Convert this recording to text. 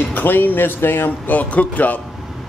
Clean this damn cooktop.